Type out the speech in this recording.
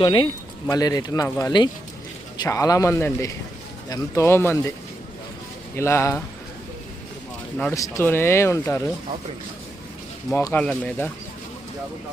మళ్ళీ రిటర్న్ అవ్వాలి. చాలామంది అండి, ఎంతోమంది ఇలా నడుస్తూనే ఉంటారు మోకాళ్ళ మీద.